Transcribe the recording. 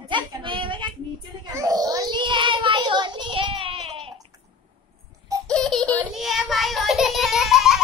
होली है भाई, होली है, होली है भाई, होली है।